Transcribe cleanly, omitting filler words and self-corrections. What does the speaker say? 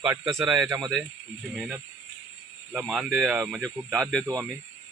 काटकसर आहे याच्यामध्ये. तुमची मेहनतला मान दे, म्हणजे खूप दाद देतो आम्ही.